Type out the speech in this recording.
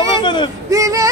Benim. Dile.